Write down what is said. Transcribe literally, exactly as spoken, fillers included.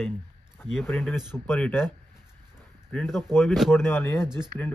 ये प्रिंट भी super hit है। प्रिंट तो कोई भी छोड़ने वाली है, जिस प्रिंट।